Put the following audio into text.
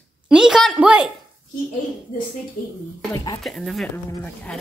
Nikon, what? He ate, the snake ate me. Like at the end of it, I'm gonna like add.